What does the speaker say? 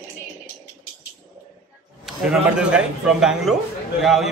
Remember this guy from Bangalore? Yeah.